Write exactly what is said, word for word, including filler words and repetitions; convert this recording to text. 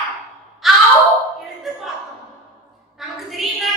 ஔ எழுத்து பார்த்தோம். நமக்கு தெரியும்.